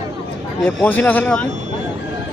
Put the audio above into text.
ये कौन सी नस्ल है आपकी?